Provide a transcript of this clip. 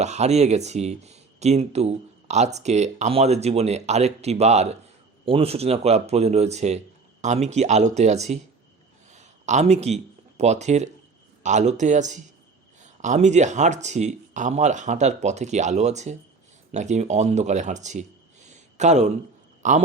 হারিয়ে গেছি। কিন্তু আজকে আমাদের জীবনে আরেকটি বার অনুশোচনা করা প্রয়োজন রয়েছে। আমি কি আলোতে আছি? আমি কি পথের আলোতে আছি? আমি যে হাঁটছি, আমার হাঁটার পথে কি আলো আছে, নাকি আমি অন্ধকারে হাঁটছি? কারণ।